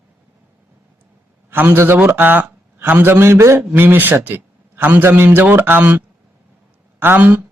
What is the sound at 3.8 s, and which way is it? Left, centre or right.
Speech, right.